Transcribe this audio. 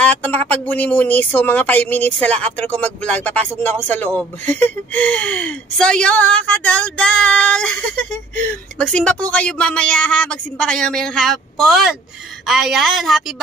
At makapagmuni-muni. So, mga 5 minutes na lang after ko mag-vlog, papasok na ako sa loob. So, yo, mga kadaldal! Magsimba po kayo mamaya ha. Magsimba kayo mamayang hapon. Ayan, happy